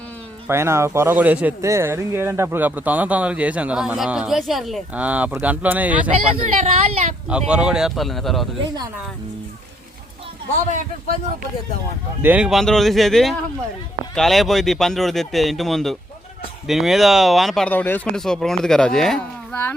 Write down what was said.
పైన కొర కూడా వేసేస్తే రింగ్ వేయాలంటే అప్పుడు అప్పుడు తొందర తొందరగా చేసాం కదా మనం. చేశారులే. అప్పుడు గంటలోనే చేసాం పందిరి. ఆ కొర కూడా వేస్తారు తర్వాత. నానా బాబాయ్ ఎక్కడ 10 రూపాయలు తెద్దాం అంట. దేనికి పందిరి కూడా తీసేది? మరి. కాలైపోయింది పందిరి కూడా తెస్తే ఇంటి ముందు. దీని మీద వాన పడతా ఒకటి వేసుకుంటే సూపర్గా ఉంటుంది కదా రాజీ. వాన.